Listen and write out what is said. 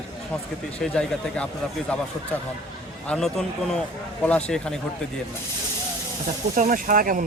সংস্কৃতি, সেই জায়গা থেকে আপনারা প্লিজ আবার সোচ্চার হন, আর নতুন কোনো পলাশে এখানে ঘুরতে দিয়েন না। আচ্ছা, প্রচারণার সাড়া কেমন?